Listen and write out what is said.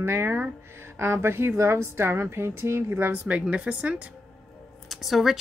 There. But he loves diamond painting. He loves Magnificent. So Rich.